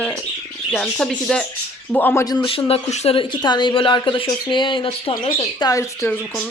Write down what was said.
Yani tabii ki de bu amacın dışında kuşları iki taneyi böyle arkadaş olsun diye yayına tutanları tabii ki de ayrı tutuyoruz bu konuda.